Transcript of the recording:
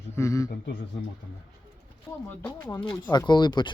Там тоже замотано. Дома, дома, ночью. А коли почали?